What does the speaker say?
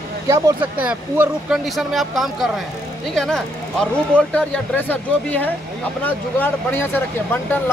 क्या बोल सकते हैं, poor roof condition में आप काम कर रहे हैं, ठीक है ना। और रूफ बोल्टर या ड्रेसर जो भी है अपना जुगाड़ बढ़िया से रखिए, बंटन।